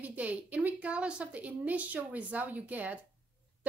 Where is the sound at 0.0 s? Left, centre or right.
Right.